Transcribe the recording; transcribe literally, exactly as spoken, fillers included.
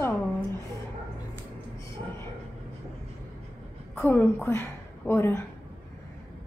Olaf. Sì. Comunque, ora.